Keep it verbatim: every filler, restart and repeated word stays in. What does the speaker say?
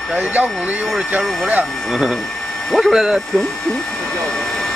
这遥控的有时候接受不了。嗯，我说的咚咚。